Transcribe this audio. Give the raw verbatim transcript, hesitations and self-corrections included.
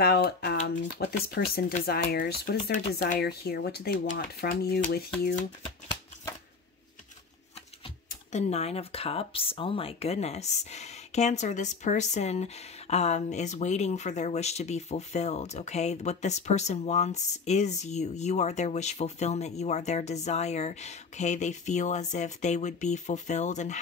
About um, what this person desires. What is their desire here? What do they want from you, with you? The Nine of Cups. Oh my goodness. Cancer, this person um, is waiting for their wish to be fulfilled, okay? What this person wants is you. You are their wish fulfillment. You are their desire, okay? They feel as if they would be fulfilled and